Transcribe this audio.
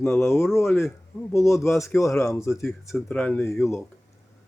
На лауролі, ну, було 20 кг за тих центральних гілок.